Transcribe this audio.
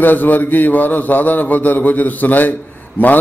రాశి వారికి ఈ వారం సాధారణ ఫలితాలు గోచరిస్తున్నాయి.